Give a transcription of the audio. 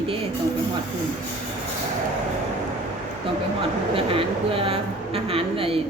เด้ต้องไปฮอดพุ่น ต้องไปฮอดมุกดาหารเพื่ออาหารไอ้